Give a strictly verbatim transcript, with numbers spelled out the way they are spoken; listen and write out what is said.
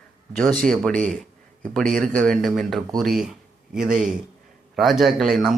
ஜோசியப்படி இப்படி இருக்க வேண்டும் என்று கூறி இதை ராஜாக்களை நம்.